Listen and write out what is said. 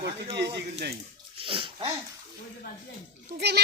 হ্যাঁ।